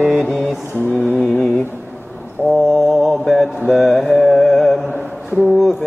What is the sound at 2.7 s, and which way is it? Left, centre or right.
Mantra, centre.